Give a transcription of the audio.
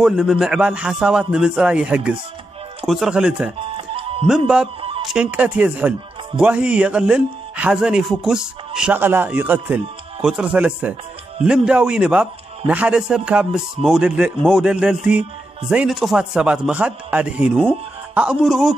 ንምምዕባል ሓሳባት ንምጽራይ ይሕግዝ። ቁጽሪ 2፣ ምንባብ ጭንቀት የዝሕል፣ ጓሂ የቕልል፣ ሓዘን ይፍኩስ፣ ሻቕላ ይቐትል። ቁጽሪ 3፣ ልምዳዊ ንባብ ንሓደ ሰብ ካብ ምስ መውደልደልቲ ዘይንጡፋት ሰባት ምኻድ ኣድሒኑ ኣእምሮኡ።